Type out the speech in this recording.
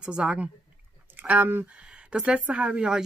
Zu sagen. Das letzte halbe Jahr.